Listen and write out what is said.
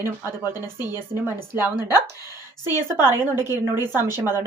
അതുപോലെ തന്നെ CS-നും മനസ്സിലാവുന്നുണ്ട്. CS പറയുന്നുണ്ട് കിരണിനോട് ഈ സംശയം. അതുകൊണ്ട്.